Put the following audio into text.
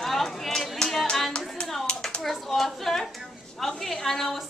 Okay, Leah Anderson, our first author. Okay, and our